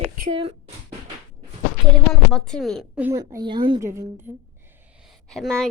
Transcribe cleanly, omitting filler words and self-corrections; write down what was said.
Döküyorum. Telefonu batırmayayım. Aman ayağım göründü. Hemen.